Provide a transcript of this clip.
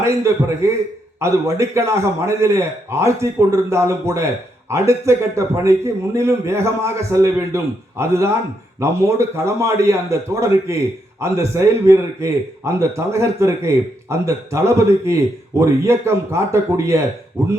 மறைந்த பிறகு அது வடுக்கலாக மனதிலே ஆழ்த்தி கொண்டிருந்தாலும் கூட அடுத்த கட்ட பணிக்கு முன்னிலும் வேகமாக செல்ல வேண்டும். அதுதான் நம்மோடு களமாடிய அந்த தோழருக்கு, அந்த செயல் வீரருக்கு, அந்த தலகர்த்தருக்கு, அந்த தளபதிக்கு ஒரு இயக்கம் காட்டக்கூடிய உண்மை.